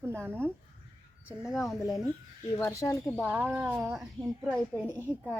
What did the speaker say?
ఉన్నాను చిన్నగా ఉందిలేని ఈ వర్షాలకి బాగా ఇంప్రూవ్ అయిపోయినాయి.